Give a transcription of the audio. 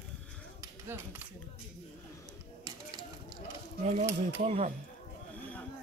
לא, לא, זה ייפול גם.